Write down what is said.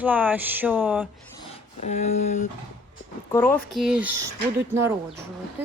Що коровки ж будуть народжувати.